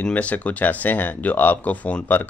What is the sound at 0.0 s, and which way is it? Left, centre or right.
Speech, left.